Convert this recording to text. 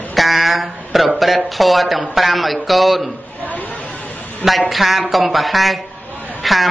ការប្រព្រឹត្តធម៌ទាំង5ឲ្យកូនដាច់ខាតកុំប្រហែសហាម។